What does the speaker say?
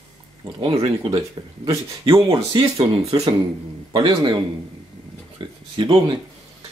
Вот, он уже никуда теперь. То есть его можно съесть, он совершенно полезный, он, так сказать, съедобный.